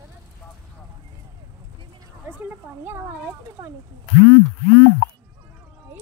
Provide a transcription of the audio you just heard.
और इसके अंदर पानी है, हवा है पानी की।